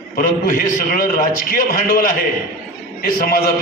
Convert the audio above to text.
परंतु हे सगळं राजकीय भांडवल आहे, हे समाजात.